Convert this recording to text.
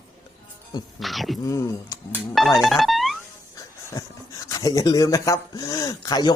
อร่อยเลยครับ ใครอย่าลืมนะครับ ใครยก